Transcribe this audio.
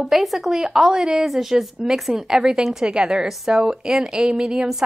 Basically, all it is is just mixing everything together. So in a medium-sized